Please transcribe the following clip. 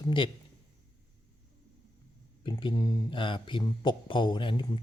มเด็จ เป็นพิมพ์ปกโพนะอันนี้ผม